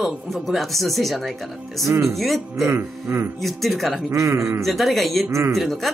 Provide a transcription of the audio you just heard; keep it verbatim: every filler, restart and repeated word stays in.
ごめん、私のせいじゃないからって、そういうふうに言えって言ってるからみたいな。うんじゃあ誰が言えって言ってるのか。